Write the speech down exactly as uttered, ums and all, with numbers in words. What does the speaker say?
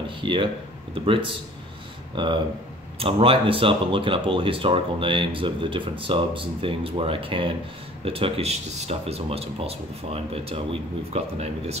Here with the Brits. Uh, I'm writing this up and looking up all the historical names of the different subs and things where I can. The Turkish stuff is almost impossible to find, but uh, we, we've got the name of this.